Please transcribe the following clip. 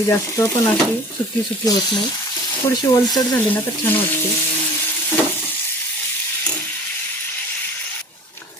जास्त पण अशी सुकी सुकी होत नाही, थोडीशी ओलसर झाली ना तर छान वाटते.